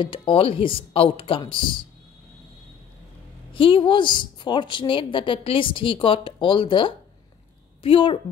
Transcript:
All his outcomes. He was fortunate that at least he got all the pure